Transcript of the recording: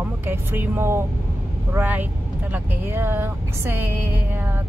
Một cái Fremont Ride, tức là cái xe.